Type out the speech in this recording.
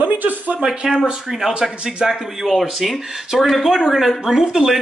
Let me just flip my camera screen out so I can see exactly what you all are seeing. So we're gonna go ahead and we're gonna remove the lid.